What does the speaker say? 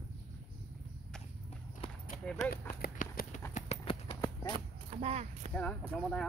Okay, break. Can? Aba. Can ah? Okay, one more time.